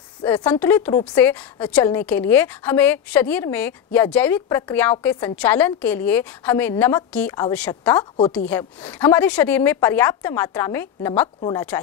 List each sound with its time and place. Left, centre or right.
0.2 s a woman's voice: centre